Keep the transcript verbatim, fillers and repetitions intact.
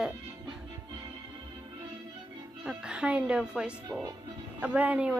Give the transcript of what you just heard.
Are kind of wasteful. But anyway.